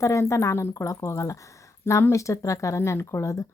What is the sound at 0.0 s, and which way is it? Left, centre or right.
Speech, left.